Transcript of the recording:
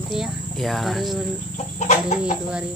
Itu ya. Ya. Dari 2000.